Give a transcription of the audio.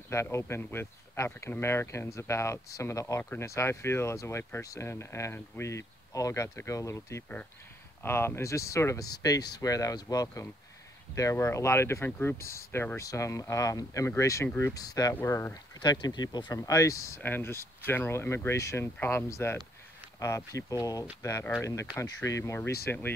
That opened with African Americans about some of the awkwardness I feel as a white person, and we all got to go a little deeper. And it's just sort of a space where that was welcome. There were a lot of different groups. There were some immigration groups that were protecting people from ICE and just general immigration problems that people that are in the country more recently.